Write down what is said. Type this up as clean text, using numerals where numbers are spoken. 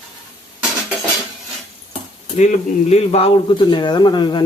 నీళ్ళు బాగా ఉడుకుతున్నాయి కదా, మనం ఇవన్నీ.